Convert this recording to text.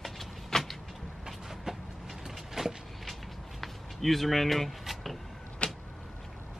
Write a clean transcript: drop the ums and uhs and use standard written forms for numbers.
User manual.